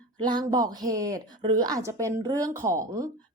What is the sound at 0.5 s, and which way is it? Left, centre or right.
A woman's voice, centre.